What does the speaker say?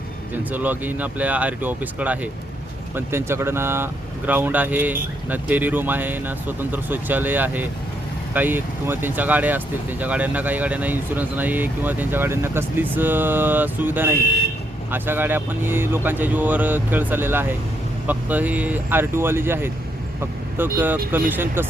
ज्यांचं log in आपल्या RTO ऑफिसकडं आहे, पण त्यांच्याकडं ना ग्राउंड आहे, ना थेरी रूम आहे, ना स्वतंत्र शौचालय आहे काही, किंवा त्यांच्या गाड्या असतील, त्यांच्या गाड्यांना काही गाड्यांना इन्शुरन्स नाही किंवा त्यांच्या गाड्यांना कसलीच सुविधा नाही. अशा गाड्या पण ही लोकांच्या जीवावर खेळ चाललेला आहे. फक्त हे RTOवाले जे आहेत, फक्त कमिशन कसं.